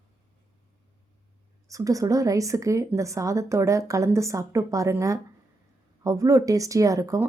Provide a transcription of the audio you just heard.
சுட சுட ரைஸுக்கு இந்த சாதத்தோட கலந்து சாப்பிட்டு பாருங்கள், அவ்வளோ டேஸ்டியாக இருக்கும்.